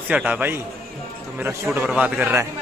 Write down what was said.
से हटा भाई, तो मेरा शूट बर्बाद कर रहा है।